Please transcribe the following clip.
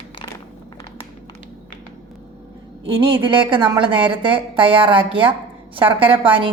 ഇനി ഇതിലേക്ക് നമ്മൾ നേരത്തെ തയ്യാറാക്കിയ ശർക്കര പാനിയും.